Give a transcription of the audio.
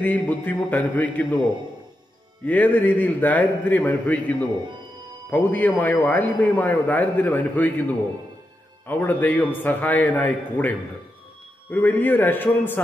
രീതിയിൽ ബുദ്ധിമുട്ട് അനുഭവിക്കുന്നുവോ, ഏത് രീതിയിൽ ദാരിദ്ര്യം അനുഭവിക്കുന്നുവോ, ഭൗതികമായോ ആത്മീയമായോ ദാരിദ്ര്യം അനുഭവിക്കുന്നുവോ, അവിടെ ദൈവം സഹായനായി കൂടെയുണ്ട്. ഒരു വലിയൊരു അഷ്വറൻസ്.